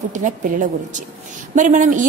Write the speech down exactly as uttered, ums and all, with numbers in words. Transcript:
పుట్టిన పిల్లల గురించి. మరి మనం ఈ